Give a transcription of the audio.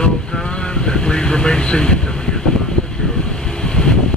All times, and please remain seated till we get the bus secure.